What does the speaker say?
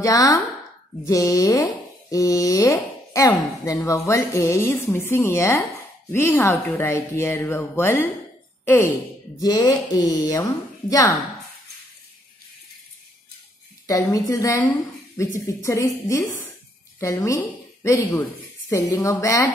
Jam, J A M. Then vowel A is missing here. We have to write here vowel A. J A M, jam. Tell me children, which picture is this? Tell me. Very good. Spelling of bat.